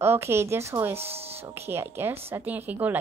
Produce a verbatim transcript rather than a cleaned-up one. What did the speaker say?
Okay, this hole is okay, I guess. I think I can go like.